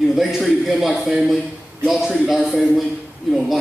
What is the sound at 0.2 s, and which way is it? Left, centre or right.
A man's voice, centre.